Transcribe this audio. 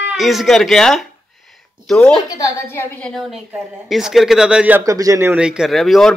इस करके है तो दादाजी अभी जनेऊ नहीं कर रहे हैं। इस करके दादाजी आपका भी जनेऊ नहीं कर रहे हैं अभी। और।